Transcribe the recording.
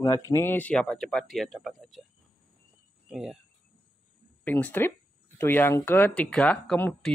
Bunga gini siapa cepat dia dapat aja. Iya. Pink strip itu yang ketiga. Kemudian.